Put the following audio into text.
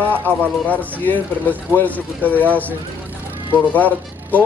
A valorar siempre el esfuerzo que ustedes hacen por dar todo.